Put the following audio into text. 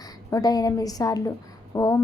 108 సార్లు ఓం.